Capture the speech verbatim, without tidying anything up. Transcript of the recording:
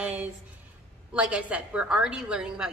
Like I said, we're already learning about